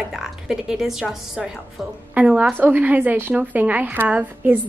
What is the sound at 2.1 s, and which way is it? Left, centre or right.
A woman's voice, centre.